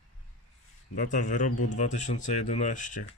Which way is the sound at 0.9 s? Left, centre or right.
Left.